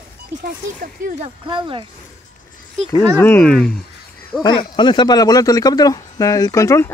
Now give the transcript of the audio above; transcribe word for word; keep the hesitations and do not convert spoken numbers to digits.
Because he's confused of color. He Rum, rum. Okay. ¿Dónde, dónde está para volar tu helicóptero? La- ¿El control?